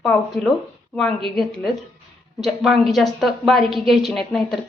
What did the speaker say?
पाव किलो वांगी घेतलेत. वांगी जास्त बारीकी घ्यायची नाहीत, नाहीतर.